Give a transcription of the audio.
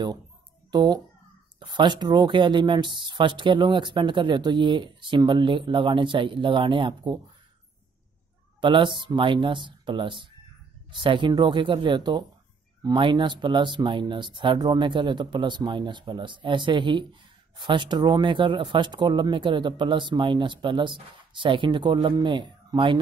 हो तो first row के एलिमेंट्स फर्स्ट के अलोंग एक्सपेंड कर रहे हो तो ये सिंबल लगाने चाहिए, लगाने आपको plus minus plus. Second row के कर रहे हो तो minus plus minus, third row में कर रहे हो तो plus minus plus. ऐसे ही फर्स्ट रो में कर, फर्स्ट कॉलम में कर रहे हो तो plus minus plus, second column में माइनस।